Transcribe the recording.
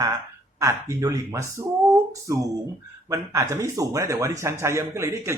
อัด indolic มาสูงสูง มันอาจจะไม่สูงก็ได้แต่ว่าที่ฉันใช้เยอะมันก็เลยได้กลิ่น